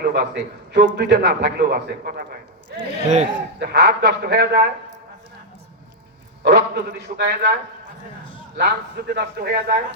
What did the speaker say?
বাঁচে, চোখ দুইটা না থাকলেও বাঁচে। কথা কয় না। হাত নষ্ট হয়ে যায়, রক্ত যদি শুকায় যায়, লাংস যদি নষ্ট হয়ে যায়।